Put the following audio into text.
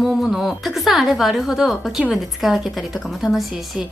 うものをたくさんあればあるほど気分で使い分けたりとかも楽しいし。